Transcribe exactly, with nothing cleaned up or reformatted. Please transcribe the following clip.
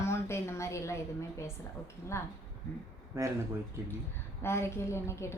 Amount இந்த மாதிரி எல்லாம் எதுவுமே பேசலை, ஓகேங்களா? ம். வேற என்ன கோயில் கேள்வி? வேறு கேள்வி என்ன கேட்டு?